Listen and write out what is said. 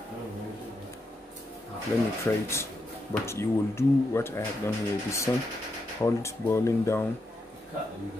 Let me try it, but you will do what I have done here, the same. Hold volume down.